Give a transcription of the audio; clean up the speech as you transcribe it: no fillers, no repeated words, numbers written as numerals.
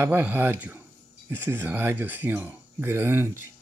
Rádio, esses rádios assim, ó, grande.